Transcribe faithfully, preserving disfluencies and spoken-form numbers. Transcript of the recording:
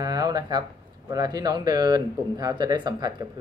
นะครับ เวลาที่น้องเดินปุ่มเท้าจะได้สัมผัสกับพื้น